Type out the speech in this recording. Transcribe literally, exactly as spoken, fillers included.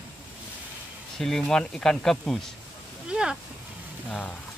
Siluman ikan gabus. Iya. Nah.